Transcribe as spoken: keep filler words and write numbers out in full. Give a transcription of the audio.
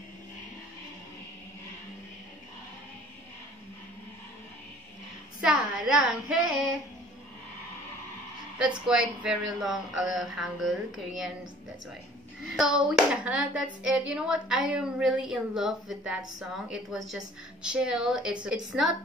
Saranghae. That's quite very long uh, Hangul Korean, that's why. So yeah, that's it. You know what? I am really in love with that song. It was just chill. It's it's not